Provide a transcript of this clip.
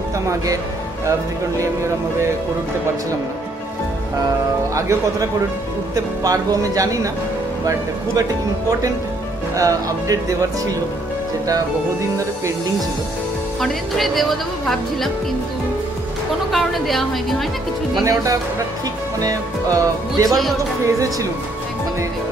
করতাম আগে ফ্রিকোয়েন্টলি, আমি ওরমভাবে করে উঠতে পারছিলাম না। আগেও কতটা করে উঠতে পারবো আমি জানি না, বাট খুব একটা ইম্পর্টেন্ট আপডেট দেওয়ার ছিল, যেটা বহুদিন ধরে পেন্ডিং ছিল। অনেকদিন ধরে দেবো দেবো ভাবছিলাম, কিন্তু কোনো কারণে দেওয়া হয়নি। হয় না কিছু মানে ওটা ঠিক মানে দেবার মতো ফেজে ছিল না, মানে।